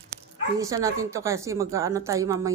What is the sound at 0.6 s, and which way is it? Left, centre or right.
A woman's voice, centre.